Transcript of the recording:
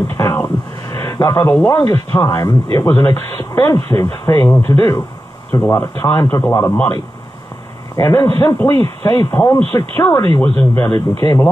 Town. Now, for the longest time, it was an expensive thing to do. It took a lot of time, took a lot of money. And then SimpliSafe Home Security was invented and came along.